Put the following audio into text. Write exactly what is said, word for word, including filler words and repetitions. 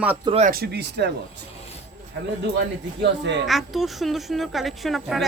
মাত্র একশো বিশ টাকা গজ। আমি দোকানে কি আছে? এত সুন্দর সুন্দর কালেকশন আপনারা।